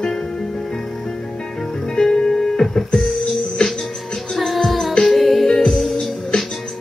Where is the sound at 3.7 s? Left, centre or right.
Centre.